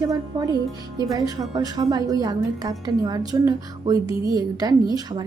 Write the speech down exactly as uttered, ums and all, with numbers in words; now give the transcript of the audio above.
যাওয়ার পরে এবারে সকল সবাই ওই আগুনের তাপটা নেওয়ার জন্য ওই দিদি এটা নিয়ে সবার।